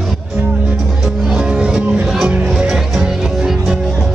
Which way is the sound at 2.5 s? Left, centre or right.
Centre.